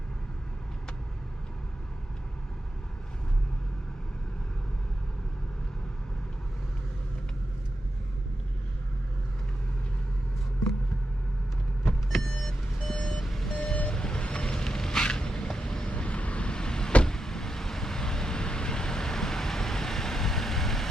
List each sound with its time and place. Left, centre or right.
12.3 s vehicle: centre
13.7 s vehicle: left
15.9 s vehicle: left; by 20.8 s centre